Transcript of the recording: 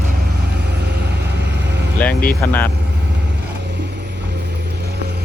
แรงดีขนาด